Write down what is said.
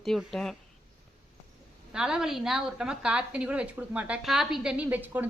விட்டேன். தலைவலினா ஒரு tumbler copy தண்ணி கூட வச்சு கொடுக்க மாட்டேன். காப்பி தண்ணியும் வச்சு கொண்டு.